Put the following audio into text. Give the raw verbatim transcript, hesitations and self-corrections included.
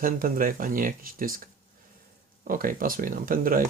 Ten pendrive, a nie jakiś dysk. Ok, pasuje nam pendrive.